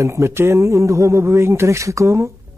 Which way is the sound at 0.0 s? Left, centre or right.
Right.